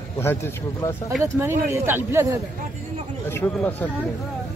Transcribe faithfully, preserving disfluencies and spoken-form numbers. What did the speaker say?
وهذا اش بلاصة؟ هذا ثمانين ريال تاع البلاد هذا. اش بلاصة البلاد؟